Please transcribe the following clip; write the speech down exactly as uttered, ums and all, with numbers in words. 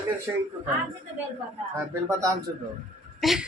সেই কোথায়? হ্যাঁ, বেলপাতা আনছো তো।